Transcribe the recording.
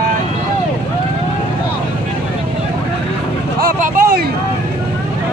Oh, Pak Boy.